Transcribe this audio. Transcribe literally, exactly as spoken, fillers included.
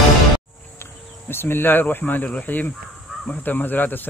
बिस्मिल्लाहिर्रहमानिर्रहीम। मुहतरम हज़रात।